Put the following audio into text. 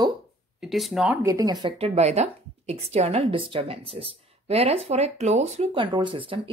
So it is not getting affected by the external disturbances. Whereas for a closed loop control system,